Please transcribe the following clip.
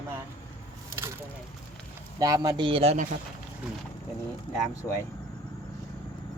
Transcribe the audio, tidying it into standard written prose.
มา ดามมาดีแล้วนะครับ ตัวนี้ดามสวย